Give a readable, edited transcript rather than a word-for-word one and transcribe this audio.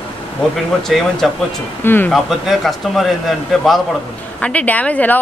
Open కూడా చేయమని చెప్పొచ్చు, కాకపోతే కస్టమర్ ఏంటంటే బాధపడకూడదు. అంటే డ్యామేజ్ ఎలా.